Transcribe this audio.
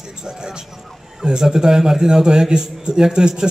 Into that cage. Zapytałem Martina o to, jak to jest.